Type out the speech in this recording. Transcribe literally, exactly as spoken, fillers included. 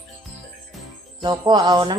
เราก็เอาน้ำ